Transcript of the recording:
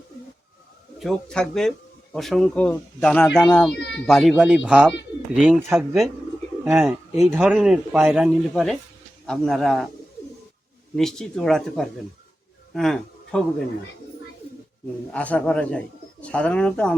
চোখ থাকবে, অসংখ্য দানা দানা বালি বালি ভাব, রিং থাকবে। হ্যাঁ, এই ধরনের পায়রা নিলে পারে আপনারা নিশ্চিত ওড়াতে পারবেন। হ্যাঁ, ঠকবেন না, আশা করা যায়। সাধারণত।